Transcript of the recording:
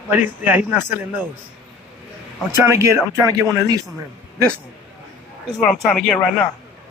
But he's not selling those. I'm trying to get one of these from him. This one. This is what I'm trying to get right now.